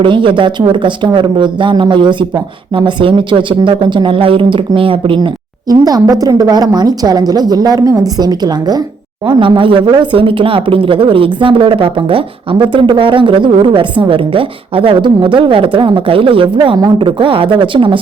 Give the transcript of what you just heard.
ஏதாச்சும் ஒரு கஷ்டம் வரும்போது தான் நம்ம யோசிப்போம், நம்ம சேமித்து வச்சுருந்தா கொஞ்சம் நல்லா இருந்திருக்குமே அப்படின்னு. இந்த 52 வார மணி சேலஞ்சில் எல்லாருமே வந்து சேமிக்கலாங்க. நம்ம எவ்வளோ சேமிக்கலாம் அப்படிங்கிறத ஒரு எக்ஸாம்பிளோட பார்ப்போங்க. 52 வாரங்கிறது ஒரு வருஷம் வருங்க. அதாவது முதல் வாரத்தில் நம்ம கையில் எவ்வளோ அமௌண்ட் இருக்கோ அதை வச்சு நம்ம